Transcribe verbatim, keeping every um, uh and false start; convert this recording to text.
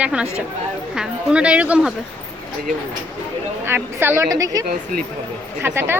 এখন আসছে। হ্যাঁ, ওনাটা এরকম হবে। এই যে। আর সালোয়ারটা দেখি। এটাও স্লিপ হবে। এটা। হাতাটা।